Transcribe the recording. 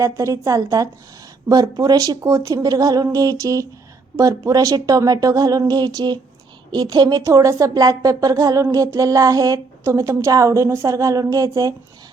तरी चालतात. भरपूर अशी कोथिंबीर घालून घ्यायची, भरपूर अशी टोमॅटो घालून घ्यायची. इथे मी थोडंसं ब्लॅक पेपर घालून घेतलेलं आहे, तुम्ही तुमच्या आवडीनुसार घालून घ्यायचे.